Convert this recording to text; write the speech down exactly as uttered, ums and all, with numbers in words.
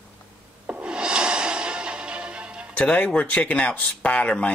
Today we're checking out Spider-Man.